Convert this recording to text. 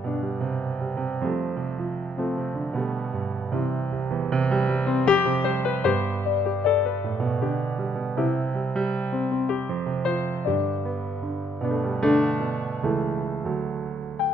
(no speech)